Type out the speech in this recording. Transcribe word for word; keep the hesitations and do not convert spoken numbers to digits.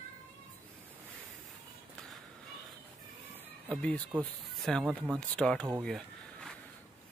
अभी इसको seventh month start हो गया।